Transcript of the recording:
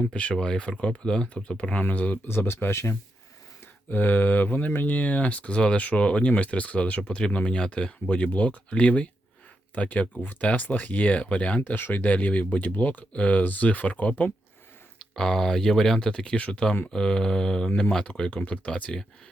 Підшиває фаркопи, да? Тобто програмне забезпечення. Вони мені сказали, що одні майстри сказали, що потрібно міняти бодіблок лівий, так як в Теслах є варіанти, що йде лівий бодіблок з фаркопом, а є варіанти такі, що там нема такої комплектації.